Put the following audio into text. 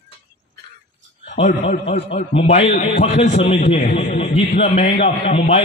और मोबाइल फख्र समझते हैं, जितना महंगा मोबाइल।